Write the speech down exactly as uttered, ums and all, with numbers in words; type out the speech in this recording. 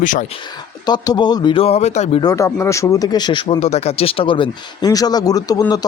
বিষয়। তথ্যবহুল ভিডিও হবে, তাই ভিডিওটা আপনারা শুরু থেকে শেষ পর্যন্ত দেখার চেষ্টা করবেন ইনশাল্লাহ। গুরুত্বপূর্ণ।